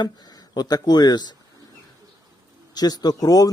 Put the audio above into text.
Отакої ось чистокровної.